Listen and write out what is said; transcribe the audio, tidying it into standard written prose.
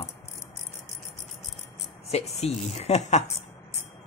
Seksi.